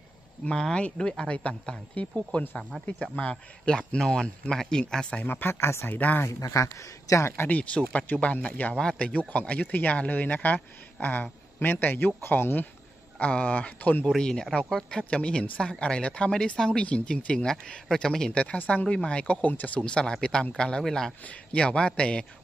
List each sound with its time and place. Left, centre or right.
0.5 s speech: centre
5.2 s speech: left
5.9 s speech: left
6.2 s speech: left
7.4 s speech: left
8.7 s speech: left
13.2 s speech: left
14.1 s speech: centre
18.6 s speech: left
19.0 s speech: left
19.4 s speech: left
19.8 s speech: centre
21.2 s speech: left